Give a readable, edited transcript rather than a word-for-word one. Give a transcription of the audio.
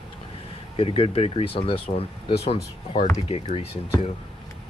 Get a good bit of grease on this one. This one's hard to get grease into.